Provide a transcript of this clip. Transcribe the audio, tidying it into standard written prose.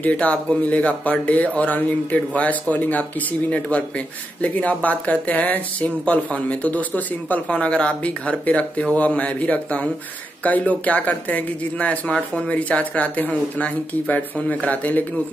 Data आपको मिलेगा per day और unlimited voice calling आप किसी भी नेटवर्क पे। लेकिन आप बात करते हैं सिंपल फोन में। तो दोस्तों सिंपल फोन अगर आप भी घर पे रखते हो और मैं भी रखता हूँ, कई लोग क्या करते हैं कि जितना स्मार्टफोन में रिचार्ज कराते हैं उतना ही कीपैड फोन में कराते हैं, लेकिन।